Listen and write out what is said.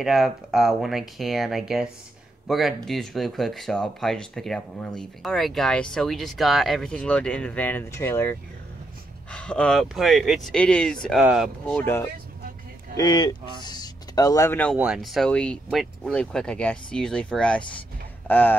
It up when I can, I guess. We're gonna do this really quick, so I'll probably just pick it up when we're leaving. Alright guys, so we just got everything loaded in the van and the trailer. It is, hold up. It's 11:01, so we went really quick, I guess, usually for us.